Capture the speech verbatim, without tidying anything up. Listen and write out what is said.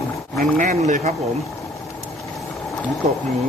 แน่นๆเลยครับผม น้ำตกหมู